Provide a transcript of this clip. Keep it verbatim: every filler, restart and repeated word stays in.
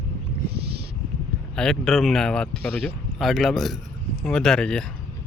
આ એક ડ્રમની વાત કરું છું, આગલા વધારે છે.